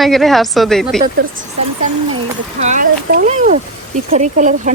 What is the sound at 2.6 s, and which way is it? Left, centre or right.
Speech, right.